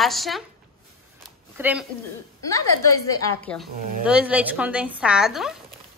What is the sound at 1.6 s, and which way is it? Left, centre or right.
Speech, centre.